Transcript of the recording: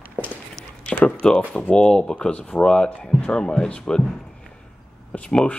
Stripped off the wall because of rot and termites, but it's